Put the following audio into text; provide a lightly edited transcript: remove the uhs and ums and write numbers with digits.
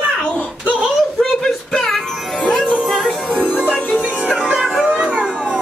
Wow, the whole group is back! That's a first. I thought you'd be stuck there forever.